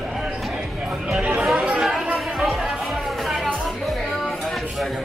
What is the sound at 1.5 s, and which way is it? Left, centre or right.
Chatter, centre.